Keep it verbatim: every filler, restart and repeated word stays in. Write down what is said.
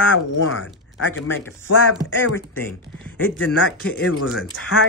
I want. I can make it flat with everything. It did not care. It was entire.